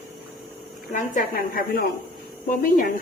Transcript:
หลังจากนั้นค่ะพี่น้องบ่มีหยัง